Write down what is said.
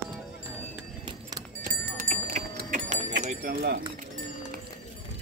റൈറ്റാണല്ലോ.